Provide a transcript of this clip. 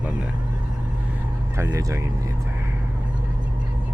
맞네. 갈 예정입니다.